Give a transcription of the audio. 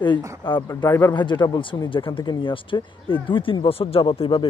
এই ড্রাইভার ভাই যেটা বলছে উনি যেখান থেকে নিয়ে আসছে, এই 2-3 বছর যাবত এইভাবে।